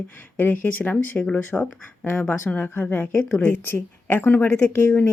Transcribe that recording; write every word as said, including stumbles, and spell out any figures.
রেখেছিলাম সেগুলো সব বাসন রাখার র্যাকে তুলে দিচ্ছি। এখন বাড়িতে কেউ নেই।